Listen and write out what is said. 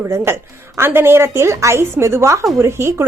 விடுங்கள். அந்த நேரத்தில் ஐஸ் மெதுவாக உருகி.